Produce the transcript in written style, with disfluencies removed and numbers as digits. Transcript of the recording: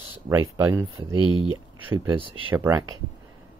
Wraithbone for the Troopers Shabraque.